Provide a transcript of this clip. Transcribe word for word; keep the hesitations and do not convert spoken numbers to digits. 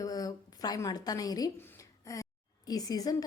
Fry ಮಾಡ್ತಾನೆ ಇರಿ. ಈ ಸೀಸನ್.